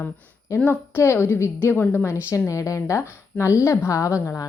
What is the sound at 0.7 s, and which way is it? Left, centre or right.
A woman's voice, left.